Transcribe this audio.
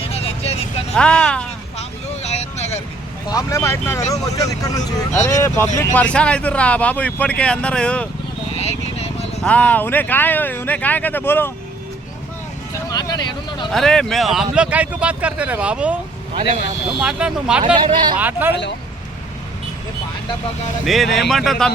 ఫామ్లేమో హయత్ నగర్, వచ్చేది ఇక్కడ నుంచి. అరే, పబ్లిక్ పరిశాన్ అవుతుర్రా బాబు ఇప్పటికే అందరు. उन्हें काय कहते बोलो. अरे, मैं हम लोग काय को बात करते रे बाबू? నువ్వు మాట్లాడు, నువ్వు మాట్లాడు, మాట్లాడు. నేనేమంటా?